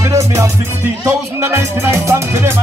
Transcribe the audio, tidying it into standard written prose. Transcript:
For them, me have 16,099 songs for them.